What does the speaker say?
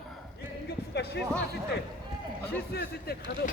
이 공격수가 실수했을 때 가서.